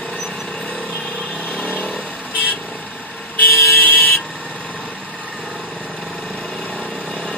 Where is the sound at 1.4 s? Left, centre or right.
Left.